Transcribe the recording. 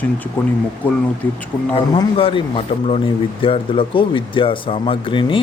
దర్శించుకుని మొక్కులను తీర్చుకున్నారు. బ్రహ్మంగారి మఠంలోని విద్యార్థులకు విద్యా సామగ్రిని.